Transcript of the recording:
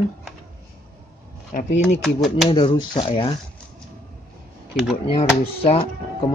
Tapi ini keyboardnya udah rusak ya. Keyboardnya rusak.